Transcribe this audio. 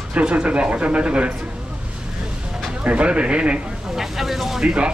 就是这个，我在卖这个呢，我咧卖彼呢，你。